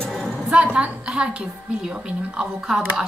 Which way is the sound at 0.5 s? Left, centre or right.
Right.